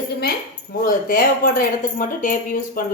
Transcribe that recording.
எதுக்குமே தேவைப்படுற இடத்துக்கு மட்டும் டேப் யூஸ் பண்ணலாம்.